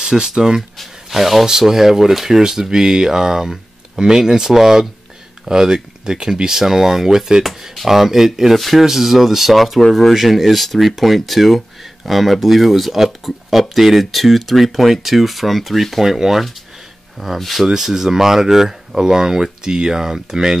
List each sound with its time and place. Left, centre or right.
0.0 s speech: centre
17.6 s speech: centre